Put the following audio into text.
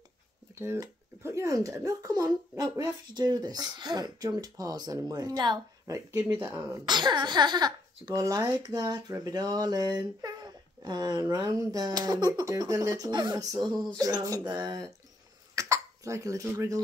Do put your hand. No, come on. No, we have to do this. Right, do you want me to pause then and wait? No. Right, give me the arm. So go like that, rub it all in, and round there, and do the little muscles round there. It's like a little wriggle.